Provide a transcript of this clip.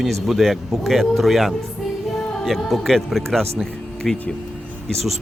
Юність буде як букет троянд, як букет прекрасних квітів. Ісус.